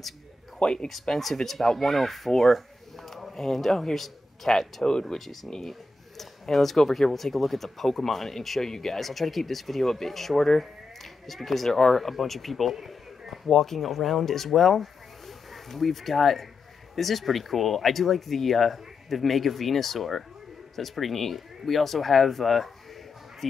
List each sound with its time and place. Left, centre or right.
0.6 s speech: left
1.0 s a man's voice: centre
13.5 s speech: centre